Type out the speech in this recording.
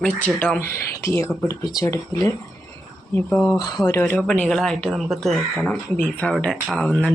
വെച്ചിട്ടോ, തീയൊക്കെ പിടിപ്പിച്ച് അടുപ്പിൽ. ഇനിയിപ്പോൾ ഓരോരോ പണികളായിട്ട് നമുക്ക് തീർക്കണം. ബീഫ് അവിടെ ആവുന്നുണ്ട്.